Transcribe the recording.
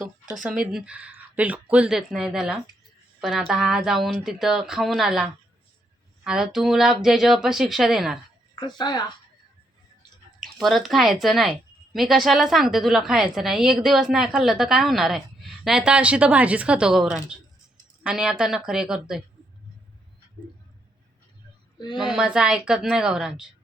तसं मी बिलकुल देत नाही त्याला. पण आता हा जाऊन तिथं खाऊन आला. आता तुला जय बाप्पा शिक्षा देणार. कशाला? परत खायचं नाही. मी कशाला सांगते तुला खायचं नाही? एक दिवस नाही खाल्लं तर काय होणार आहे? नाही तर अशी तर भाजीच खातो गौरांश. आणि आता नखरे करतोय. मम्माचं ऐकत नाही गौरांश.